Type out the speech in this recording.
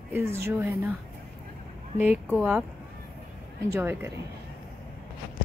इस जो है ना लेक को आप एंजॉय करें।